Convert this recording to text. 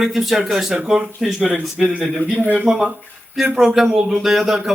Kolektifçi arkadaşlar, kortej görevlisi belirledim bilmiyorum ama bir problem olduğunda ya da